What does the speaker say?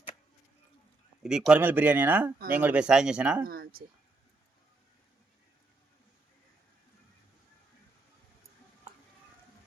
ఇది కొరమేల బిర్యానీనా? నేను కూడా పోయి సాయం చేసానా? చెయ్యి.